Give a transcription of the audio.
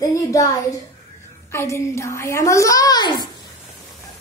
Then you died. I didn't die. I'm alive!